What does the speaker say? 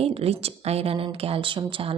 Rich iron and calcium చాలా.